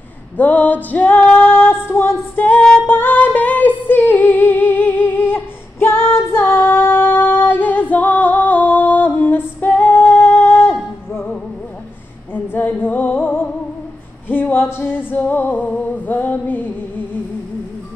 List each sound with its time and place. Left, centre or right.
0.4 s music: left
1.3 s female singing: left
12.4 s female singing: left
14.3 s singing: left